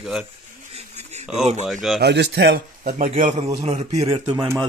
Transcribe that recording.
God. Oh my God. I'll just tell that my girlfriend was on her period to my mother.